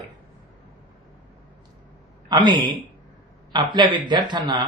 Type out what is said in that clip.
आम्ही आपल्या विद्यार्थ्यांना.